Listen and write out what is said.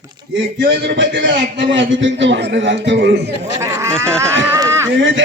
21 रुपये दिले. आता माझं त्यांचं भांडण झालं म्हणून. देवीच्या.